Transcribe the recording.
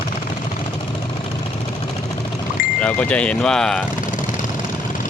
เราก็จะเห็นว่า